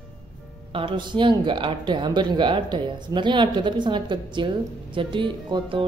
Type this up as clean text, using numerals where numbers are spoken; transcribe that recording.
Arusnya nggak ada, hampir nggak ada ya. Sebenarnya ada tapi sangat kecil. Jadi Koto